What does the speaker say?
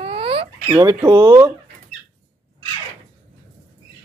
میاں مٹھو۔